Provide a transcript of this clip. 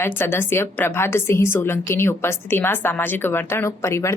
સદસ્ય પ્રભાતસિંહ સોલંકીની ઉપસ્થિતિમાં સામાજિક વર્તણૂક પરિવર્તન.